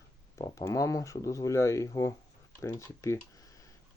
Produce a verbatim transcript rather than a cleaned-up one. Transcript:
Папа, мама, що дозволяє його, в принципі,